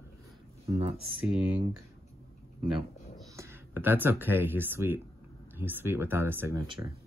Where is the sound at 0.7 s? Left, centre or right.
Centre.